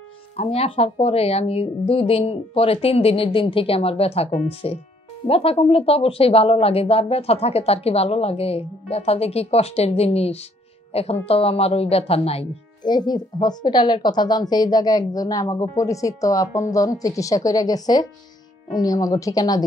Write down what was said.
আমি আসার পরে আমি 2 দিন পরে 3 দিনের দিন থেকে আমার ব্যথা কমছে। ব্যথা কমলে তো অবশ্যই ভালো লাগে, যার ব্যথা থাকে তার কি ভালো লাগে? ব্যথা যে কি কষ্টের জিনিস, এখন তো আমার ওই ব্যথা নাই। এই হসপিটালের কথা জানছে, এই জায়গায় একজনে আমাকে পরিচিত আপনজন চিকিৎসা করে গেছে, উনি আমাকে ঠিকানা।